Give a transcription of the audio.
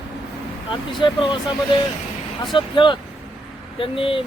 अतिशय प्रवासामध्ये हसत खेळत त्यांनी.